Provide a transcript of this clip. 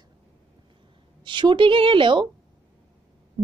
শুটিংয়ে গেলেও।